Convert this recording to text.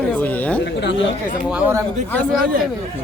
ওই হ্যাঁ।